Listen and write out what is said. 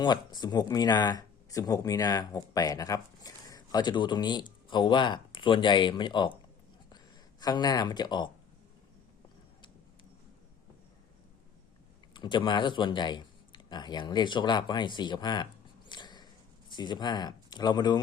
งวด 16 มีนา 16 มีนา 68 นะครับ เขาจะดูตรงนี้เขาว่าส่วนใหญ่มันออก ข้างหน้ามันจะออก มันจะมาซะส่วนใหญ่ อย่างเลขโชคลาภก็ให้4กับ5 45เรามาดู